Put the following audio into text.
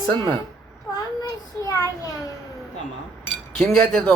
Mı? Konuşayım. Tamam. Kim getirdi?